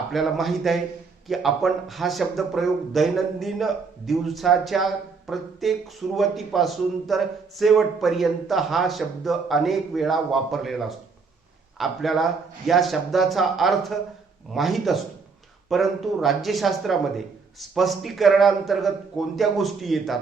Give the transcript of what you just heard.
आपल्याला माहीत आहे की आपण हा शब्दप्रयोग दैनंदिन दिवसाच्या प्रत्येक सुरुवातीपासून तर शेवटपर्यंत हा शब्द अनेक वेळा वापरलेला असतो. आपल्याला या शब्दाचा अर्थ माहीत असतो, परंतु राज्यशास्त्रामध्ये स्पष्टीकरणांतर्गत कोणत्या गोष्टी येतात?